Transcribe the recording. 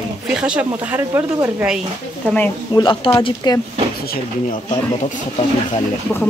في خشب متحرك برضو ب40. تمام. والقطاعة دي بكام؟ 15 جنيه، قطعة بطاطس، قطعة مخلل. ب